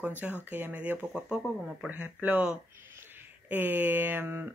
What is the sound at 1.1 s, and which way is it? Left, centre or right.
Speech, centre.